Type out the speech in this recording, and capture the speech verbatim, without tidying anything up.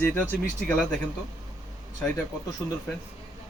এটা হচ্ছে মিষ্টি কালার, দেখেন তো শাড়িটা কত সুন্দর ফ্রেন্ডস।